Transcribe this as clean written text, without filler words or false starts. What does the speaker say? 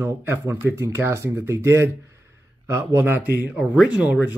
F-115 casting that they did. Well, not the original